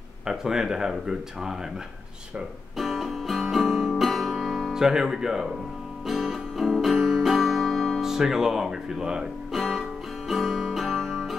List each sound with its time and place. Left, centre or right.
0.3 s speech: centre
2.8 s music: centre
3.9 s guitar: centre
6.0 s music: centre
11.0 s music: centre